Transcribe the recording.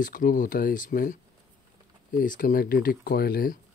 Screw होता है इसमें, इसका मैग्नेटिक कॉइल है।